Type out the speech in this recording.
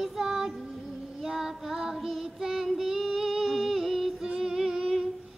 Izagiak argitzen dizu.